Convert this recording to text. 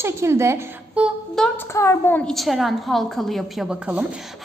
Şekilde bu 4 karbon içeren halkalı yapıya bakalım.